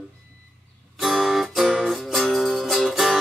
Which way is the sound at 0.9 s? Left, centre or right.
Centre.